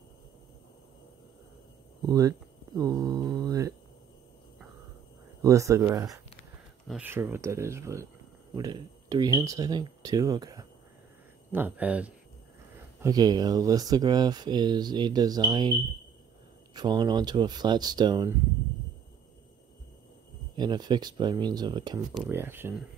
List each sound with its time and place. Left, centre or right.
2.0 s a sound: centre
5.4 s speech: centre
13.0 s speech: centre
16.7 s speech: centre
20.5 s speech: centre
22.1 s speech: centre